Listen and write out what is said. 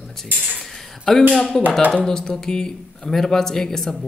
चाहिए। अभी मैं आपको बताता हूँ दोस्तों कि मेरे पास एक ऐसा।